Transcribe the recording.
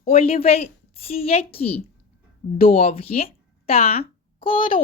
Олівці які? Довгі та короткі.